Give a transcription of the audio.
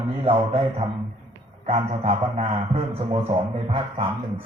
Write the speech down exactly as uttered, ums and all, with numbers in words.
นี้เราได้ทำการสถาปนาเพิ่มสโมสรในภาค สามหนึ่ง